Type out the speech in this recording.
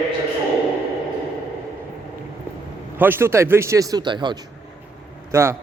Zepsuło. Chodź tutaj, wyjście jest tutaj, chodź. Tak.